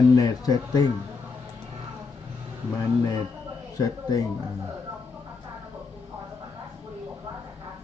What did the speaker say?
Manage Setting Manage Setting.